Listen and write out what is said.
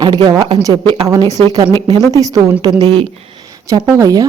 అడిగావా అని చెప్పి అవని శ్రీకర్ని నిలదీస్తూ ఉంటుంది. చెప్పవయ్యా.